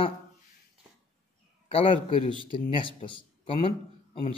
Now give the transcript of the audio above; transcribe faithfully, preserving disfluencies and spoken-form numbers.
Colour करियो सह तुम नेसपस कमन यमन।